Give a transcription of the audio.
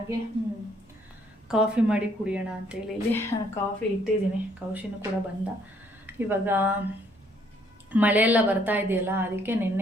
ಹಾಗೆ ಕಾಫಿ ಮಾಡಿ ಕುಡಿಯೋಣ ಅಂತೇಳಿ ಇಲ್ಲಿ ಕಾಫಿ ಇಟ್ಟಿದ್ದೀನಿ. ಕೌಶಿನೂ ಕೂಡ ಬಂದ. ಇವಾಗ ಮಳೆಯೆಲ್ಲ ಬರ್ತಾ ಇದೆಯಲ್ಲ, ಅದಕ್ಕೆ ನಿನ್ನೆ.